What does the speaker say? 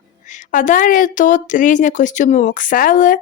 А далі тут різні костюми воксели.